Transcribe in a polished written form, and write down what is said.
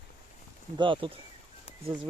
Да, тут зазвичай.